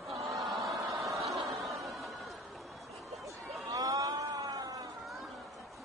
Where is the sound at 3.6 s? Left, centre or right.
Right.